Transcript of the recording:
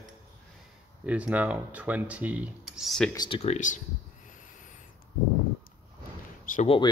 Is now 26 degrees. So what we